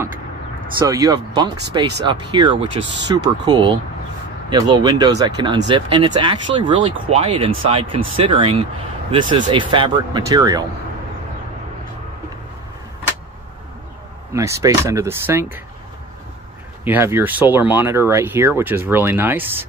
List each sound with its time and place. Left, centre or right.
0.8 s speech: centre
14.3 s speech: centre
16.8 s speech: centre